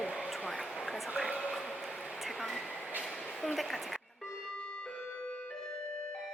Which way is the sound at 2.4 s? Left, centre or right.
Centre.